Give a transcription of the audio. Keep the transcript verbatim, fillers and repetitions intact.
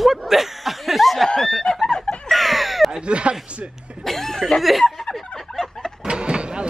What the? I just had to.